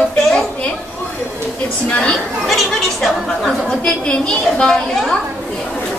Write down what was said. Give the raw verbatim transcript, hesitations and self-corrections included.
てえ、しない？ぬりぬりしたのかな。そうそう、お手手に場合は。